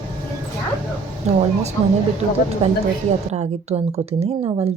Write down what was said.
ನಾವು ಆಲ್ಮೋಸ್ಟ್ ಮನೆ ಬಿಟ್ಟಿದ್ದು 12:30 ಆ ಥರ ಆಗಿತ್ತು ಅನ್ಕೋತೀನಿ. ನಾವು ಅಲ್ಲಿ.